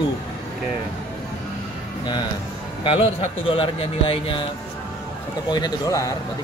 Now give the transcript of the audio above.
Oke. Nah, kalau 1 dolarnya nilainya satu poinnya itu dolar, berarti.